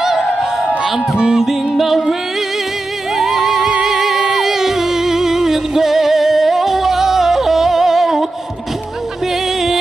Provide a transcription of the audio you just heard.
I'm pulling my window. Me.